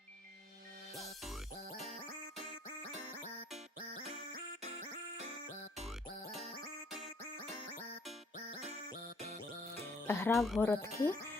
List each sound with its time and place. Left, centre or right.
0.9 s music: centre
4.3 s music: right
10.1 s speech: centre
10.7 s speech: centre